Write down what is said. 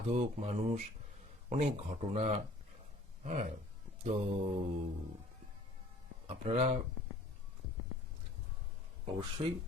সাধক মানুষ, অনেক ঘটনা। হ্যাঁ, তো আপনারা অবশ্যই।